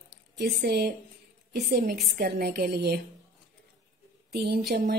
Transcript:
इसे मिक्स करने के लिए 3 चम्मच।